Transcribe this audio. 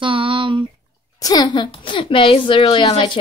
Maddie's literally on my chair.